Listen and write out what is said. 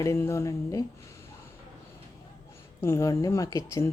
ఆడిందోనండి. ఇంకోండి మా కిచెన్.